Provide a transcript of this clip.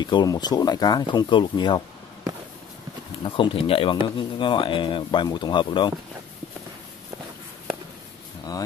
Câu được một số loại cá thì không câu được nhiều, nó không thể nhạy bằng các loại bài mồi tổng hợp được đâu. Đấy.